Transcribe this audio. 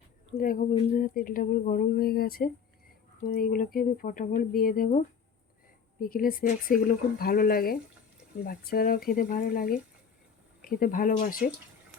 দেখো বন্ধুরা, তেলটা আমার গরম হয়ে গেছে। এবার এইগুলোকে আমি ফটাফট দিয়ে দেবো। বিকেলে স্ন্যাক্স এগুলো খুব ভালো লাগে, বাচ্চারাও খেতে ভালো লাগে, খেতে ভালোবাসে।